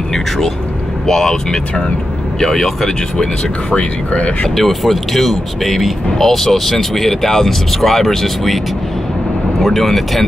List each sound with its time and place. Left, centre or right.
1.0 s speech: centre
3.7 s speech: left
4.6 s speech: centre
9.6 s speech: centre